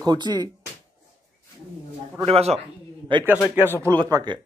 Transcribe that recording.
ଖାଉଛି। ଫଟୋ ଉଠେଇବା ଆସ। ଏଇଠିକି ଆସ, ଏଇଠିକି ଆସ, ଫୁଲ ଗଛ ପାଖେ।